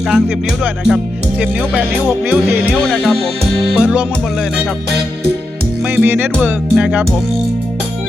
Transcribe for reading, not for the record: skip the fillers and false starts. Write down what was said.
กลาง 10 นิ้วด้วยนะครับ 10 นิ้ว 8 นิ้ว 6 นิ้ว 4 นิ้วนะครับผมเปิดรวมกันหมดเลยนะครับ ไม่มี network นะครับผม